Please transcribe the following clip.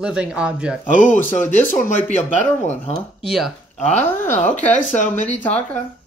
Living object. Oh, so this one might be a better one, huh? Yeah. Ah, okay. So Minitaka.